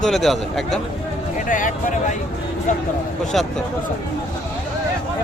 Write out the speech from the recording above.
হলে দেওয়া যায় একদম? এটা একবারে ভাই 75। 75।